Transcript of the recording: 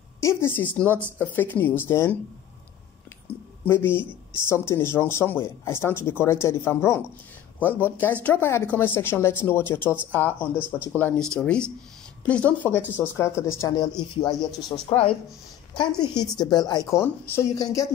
If this is not a fake news, then maybe something is wrong somewhere. I stand to be corrected if I'm wrong. Well, but guys, drop by at the comment section. Let's know what your thoughts are on this particular news stories. Please don't forget to subscribe to this channel if you are yet to subscribe. Kindly hit the bell icon so you can get